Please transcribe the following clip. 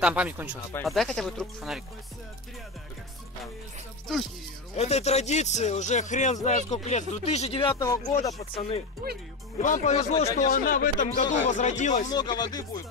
Там память кончилась. Отдай хотя бы трубку, фонарик. Этой традиции уже хрен знает сколько лет. С 2009 года, пацаны. И вам повезло, что она в этом году возродилась. Много воды будет.